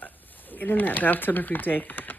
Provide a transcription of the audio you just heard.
Get in that bathtub every day.